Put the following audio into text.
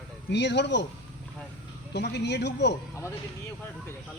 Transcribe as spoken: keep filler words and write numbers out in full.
নিয়ে ধরবো? হ্যাঁ। তোমাকে নিয়ে ঢুকবো? আমাদেরকে নিয়ে ওখানে ঢুকে যায় তাহলে।